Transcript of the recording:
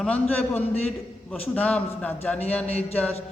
ধনঞ্জয় পণ্ডিত বসুধাম জানিয়া নির্যাস।